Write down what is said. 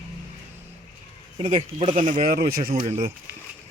പിന്നെ ദേ ഇവിടെ തന്നെ വേറൊരു വിശേഷം കൂടിയുണ്ട്.